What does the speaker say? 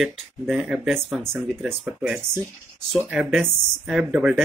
The f dash function with respect to x. So f double.